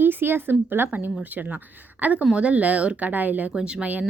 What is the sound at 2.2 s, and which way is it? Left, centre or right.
Speech, centre.